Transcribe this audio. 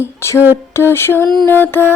ছোট্ট শূন্যতা।